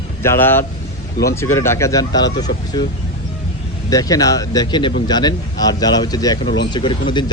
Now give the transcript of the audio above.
যারা লঞ্চে করে ঢাকা যান তারা তো সব কিছু দেখেন এবং জানেন, আর যারা হচ্ছে যে এখনো লঞ্চে করে কোনোদিন।